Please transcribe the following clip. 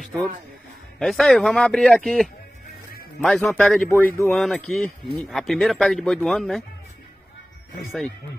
Todos. É isso aí, vamos abrir aqui mais uma pega de boi do ano aqui. A primeira pega de boi do ano, né? É isso aí.